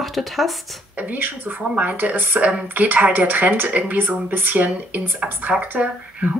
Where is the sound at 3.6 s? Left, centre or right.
Right.